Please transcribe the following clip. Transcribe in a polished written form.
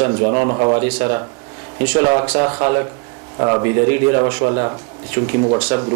ځوانانو حوالې سره انشاءالله اکثر خلک بیداري ډیره وشوله، چونکه مو واتساپ.